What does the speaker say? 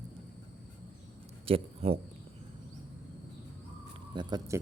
76 แล้วก็